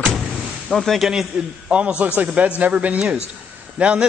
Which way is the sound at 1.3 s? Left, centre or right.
Right.